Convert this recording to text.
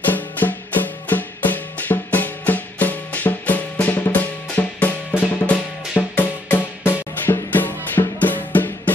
(no speech)